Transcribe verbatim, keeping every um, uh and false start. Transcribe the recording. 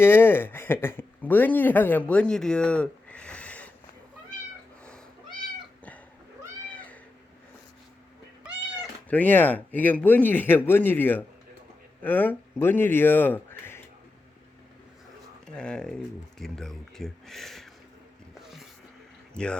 예. 뭔 일이야, 뭔 일이야. 종이야, 이게 뭔 일이야, 뭔 일이야? 어? 뭔 일이야? 아이고, 웃긴다, 웃겨. 야.